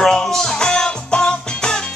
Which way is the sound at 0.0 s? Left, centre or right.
Centre.